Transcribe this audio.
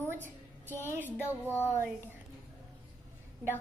Change the world.